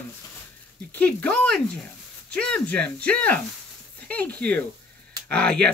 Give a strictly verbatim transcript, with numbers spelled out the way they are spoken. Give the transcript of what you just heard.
You keep going, Jim. Jim, Jim, Jim. Thank you. Ah, yes.